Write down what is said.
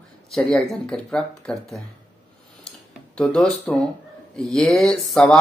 चलिए जानकारी प्राप्त करते हैं। तो दोस्तों, ये 1.25